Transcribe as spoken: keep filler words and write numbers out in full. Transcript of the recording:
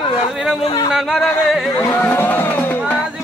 தினமும் நான் மறவே.